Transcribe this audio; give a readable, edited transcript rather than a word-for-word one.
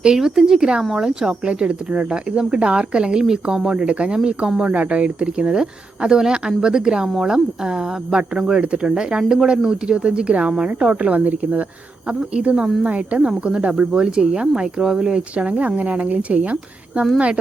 75 ഗ്രാമോളം chocolate എടുത്തിട്ടുണ്ട് കേട്ടോ. ഇത് നമുക്ക് ഡാർക്ക് അല്ലെങ്കിൽ മിൽക്ക് കോമ്പൗണ്ട് എടുക്കാം. ഞാൻ മിൽക്ക് കോമ്പൗണ്ട് ആട്ടോ എടുത്തിരിക്കുന്നത്. അതുപോലെ 50 ഗ്രാമോളം ബട്ടറും കൂടെ എടുത്തിട്ടുണ്ട്. രണ്ടും കൂടെ 125 ഗ്രാമാണ് ടോട്ടൽ വന്നിരിക്കുന്നത്. അപ്പം ഇത് നന്നായിട്ട് നമുക്കൊന്ന് ഡബിൾ ബോയിൽ ചെയ്യാം. മൈക്രോവേവിൽ വെച്ചിട്ടാണെങ്കിൽ അങ്ങനെയാണെങ്കിലും ചെയ്യാം. നന്നായിട്ട്.